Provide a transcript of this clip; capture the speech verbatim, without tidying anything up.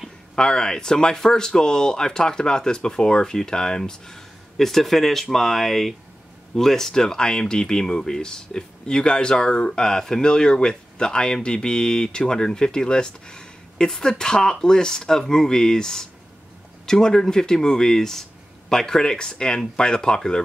All right, so my first goal, I've talked about this before a few times, is to finish my list of I M D B movies. If you guys are uh, familiar with the I M D B two hundred fifty list, it's the top list of movies, two hundred fifty movies by critics and by the popular